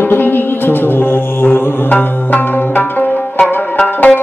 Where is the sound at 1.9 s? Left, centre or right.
Left.